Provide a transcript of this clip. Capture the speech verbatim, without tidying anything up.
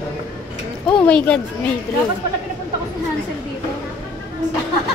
Oh my God, may Dapat pala pinapunta ko si Hansel dito.